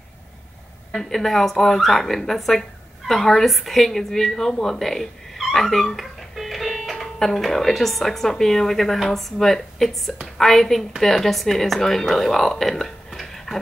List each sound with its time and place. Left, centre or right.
0.9 s a woman's voice: centre